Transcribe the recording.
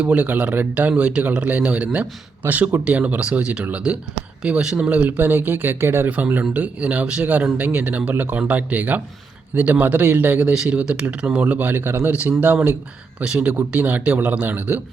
അടിപൊളി colour, red and white കളറിൽ തന്നെ വരുന്ന പശുക്കുട്ടിയാണ് പ്രസവിച്ചിട്ടുള്ളത്. അപ്പോൾ ഈ പശു നമ്മളെ വിൽപ്പനയ്ക്ക് KK diary ഫാമിലുണ്ട്. ഇതിനാവശ്യക്കാരുണ്ടെങ്കിൽ എന്റെ നമ്പറിൽ കോൺടാക്ട് ചെയ്യുക. ഇതിന്റെ മദർ ഈൽഡ് ഏകദേശം 28 ലിറ്ററിന് മുകളിൽ പാല് കറന്ന ഒരു ചിന്താമണി പശുവിന്റെ കുട്ടി നാട്ടിയെ വളർന്നതാണിത്.